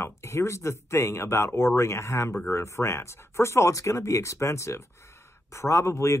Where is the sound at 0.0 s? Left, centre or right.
Left.